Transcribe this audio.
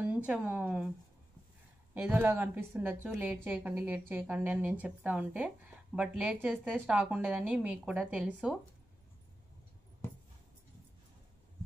కొంచెము ఏదోలాగా అనిపిస్తుండొచ్చు, లేట్ చేయకండి లేట్ చేయకండి అని నేను చెప్తా ఉంటే, బట్ లేట్ చేస్తే స్టాక్ ఉండదని మీకు కూడా తెలుసు.